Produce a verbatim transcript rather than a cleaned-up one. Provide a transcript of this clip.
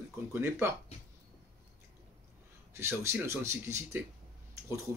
qu'on ne connaît pas. C'est ça aussi la notion de cyclicité. Retrouver